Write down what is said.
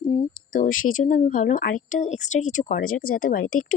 তো সেই জন্য আমি ভাবলাম আরেকটা এক্সট্রা কিছু করা যাক, যাতে বাড়িতে একটু।